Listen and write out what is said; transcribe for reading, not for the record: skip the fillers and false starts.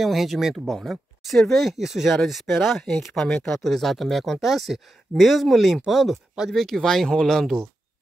Um rendimento bom, né? Observei, isso já era de esperar, em equipamento tratorizado também acontece, mesmo limpando, pode ver que vai enrolando.